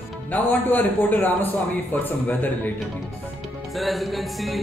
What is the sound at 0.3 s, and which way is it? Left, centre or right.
A man's voice, left.